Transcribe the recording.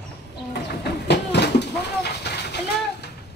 Oh, mama. Ala.